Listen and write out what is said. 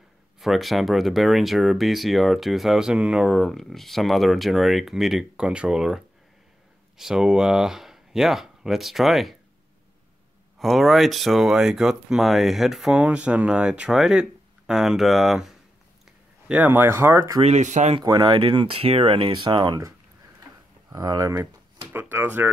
For example, the Behringer BCR2000 or some other generic MIDI controller. So yeah, let's try. Alright, so I got my headphones and I tried it, and yeah, my heart really sank when I didn't hear any sound. Let me put those there.